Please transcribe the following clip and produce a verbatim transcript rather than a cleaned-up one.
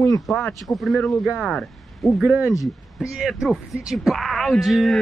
Um empate com o primeiro lugar, o grande Pietro Fittipaldi.